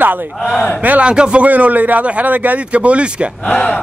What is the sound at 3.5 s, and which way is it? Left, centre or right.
Speech, left.